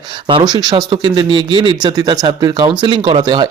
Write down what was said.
মানসিক স্বাস্থ্য কেন্দ্রে নিয়ে গিয়ে নির্যাতিতা ছাত্রীর কাউন্সেলিং করাতে হয়।